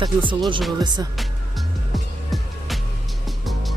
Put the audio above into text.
Так насолоджувалися.